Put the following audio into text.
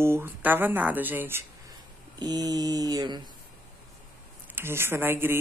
Tava nada, gente. E a gente foi na igreja.